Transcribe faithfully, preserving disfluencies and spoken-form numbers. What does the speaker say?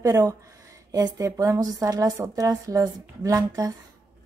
Pero este podemos usar las otras, las blancas.